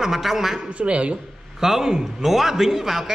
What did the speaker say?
Là mặt trong mà. Số này hả chú? Không, nó dính vào cái.